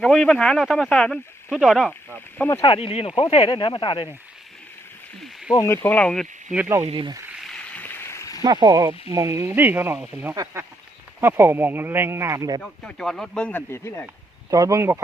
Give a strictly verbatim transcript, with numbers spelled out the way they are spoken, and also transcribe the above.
ก็บ่มีปัญหาเนาะธรรมชาติมันสุดยอดเนาะ ครับ ธรรมชาติอีหลีเนาะของแท้ได้เนี่ยธรรมชาติได้เนี่ยโอ้งึดของเรางึดงึดเราอีหลีเนาะมาพอหมองดีเขาเนาะว่าซั่นเนาะมาพอหมองแรงน้ำแบบ เจ้าเจ้าจอดรถเบิ้งทันทีที่แรก จอดเบิ่งบัก